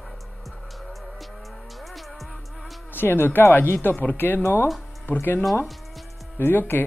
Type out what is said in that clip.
Siendo el caballito, ¿por qué no? ¿Por qué no? Les digo que